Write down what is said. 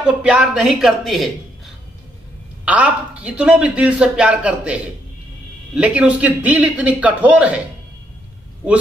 आपको प्यार नहीं करती है। आप कितनों भी दिल से प्यार करते हैं, लेकिन उसकी दिल इतनी कठोर है।